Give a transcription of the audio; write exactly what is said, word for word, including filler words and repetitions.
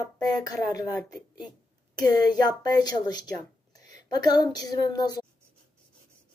Yapmaya karar verdim. Yapmaya çalışacağım. Bakalım çizimim nasıl.